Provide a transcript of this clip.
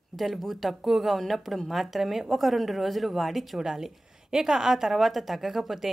జలుబు తక్కువగా ఉన్నప్పుడు మాత్రమే ఒక 2 రోజులు వాడి చూడాలి. ఇక ఆ తర్వాత తగ్గకపోతే.